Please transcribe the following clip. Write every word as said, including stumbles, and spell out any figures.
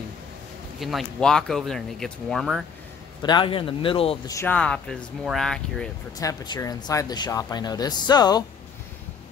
You can like walk over there and it gets warmer. But out here in the middle of the shop is more accurate for temperature inside the shop, I noticed. So